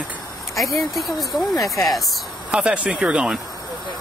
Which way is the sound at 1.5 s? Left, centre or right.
Left.